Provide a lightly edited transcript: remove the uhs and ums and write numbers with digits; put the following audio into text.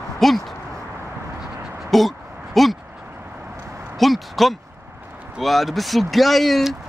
Hund. Hund. Hund. Hund, komm. Boah, du bist so geil.